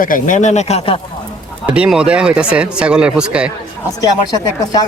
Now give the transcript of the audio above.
খাই, নে নে নে, খা খা। ডিমও দেয়া হইতাছে ছাগলের ফুচকায়। আজকে আমার সাথে একটা।